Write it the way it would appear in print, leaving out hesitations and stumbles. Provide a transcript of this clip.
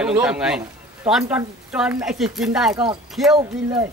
ลุงทำไง ตอนไอ้ที่กินได้ก็เคี้ยวกินเลย